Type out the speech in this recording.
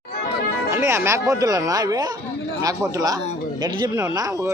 అన్నీ మేకపోతులన్నా ఇవి? మేకపోతులా? ఎట్లా చెప్పినావున్నా?